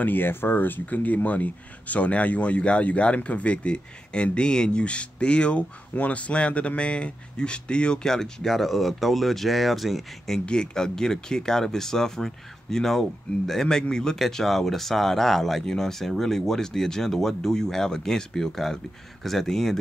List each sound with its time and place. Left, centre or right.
0.0 s speech: left; by 10.0 s centre
10.4 s speech: centre